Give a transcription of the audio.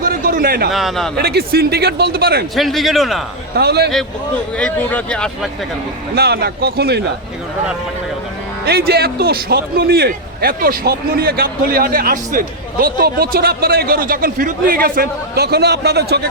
করে গরু নেয় না। না, না, না। এটা কি সিন্ডিকেট বলতে পারেন? সিন্ডিকেটও না। তাহলে? এই গরুটা কি 8 লাখ টাকার গরু? না না, কখনোই না। এই গরুটা 8 লাখ টাকার গরু। এই যে এত স্বপ্ন নিয়ে গাবতলী হাটে আসছেন, গত বছর আপনারা এই গরু যখন ফেরত নিয়ে গেছেন তখনও আপনাদের চোখে।